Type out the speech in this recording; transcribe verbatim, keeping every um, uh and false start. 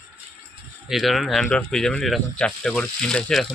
এই ধরনের হ্যান্ডওয়ার্ক পেয়ে যাবেন। এরকম চারটে করে প্রিন্ট আছে এরকম।